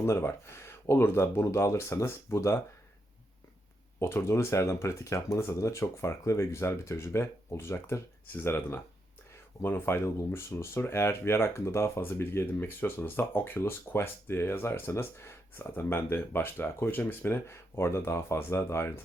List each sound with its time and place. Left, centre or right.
0.0 s speech: left
4.0 s speech: left